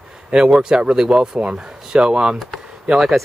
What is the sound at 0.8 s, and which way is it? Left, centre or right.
Speech, right.